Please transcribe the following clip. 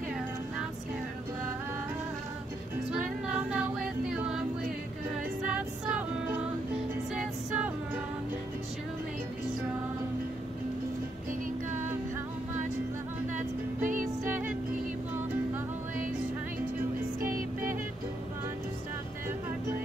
I'm not scared of love. 'Cause when I'm not with you, I'm weaker. Is that so wrong? Is it so wrong that you make me strong? Think of how much love that's been wasted. People always trying to escape it. Move on to stop their heart.